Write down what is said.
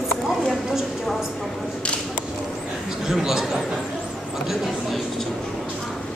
Це нове, я б дуже хотіла спробувати. Скажи, будь ласка, а де ти Дунаївця?